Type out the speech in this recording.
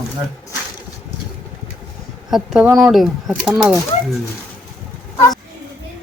10 ಅದ ನೋಡಿ, 10 ಅದ.